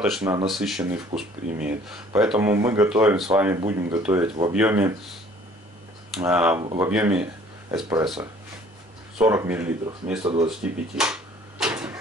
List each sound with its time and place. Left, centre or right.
0.0 s speech: centre
6.1 s speech: centre
9.2 s speech: centre
10.2 s speech: centre
10.6 s drawer open or close: centre